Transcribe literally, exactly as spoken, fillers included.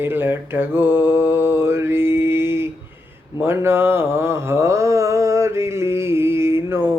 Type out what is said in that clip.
લઠ ગોરી મન હરિલીનો.